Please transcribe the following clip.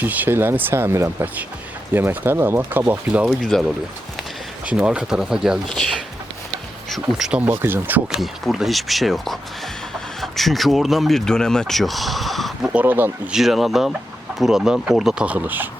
Şeylerini sevmirəm pek. Yemeklerini ama kabak pilavı güzel oluyor. Şimdi arka tarafa geldik. Şu uçtan bakacağım, çok iyi. Burada hiçbir şey yok. Çünkü oradan bir dönemeç yok. Bu oradan giren adam buradan orada takılır.